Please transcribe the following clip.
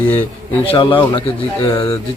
ইনশাআল্লাহ ওনাকে।